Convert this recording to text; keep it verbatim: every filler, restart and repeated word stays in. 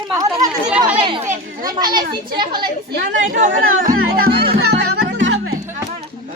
না না, এটা হবে না, হবে না, এটা আবার তুলতে হবে, আবার তুলতে হবে।